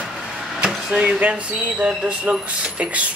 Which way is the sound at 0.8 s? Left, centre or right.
Centre.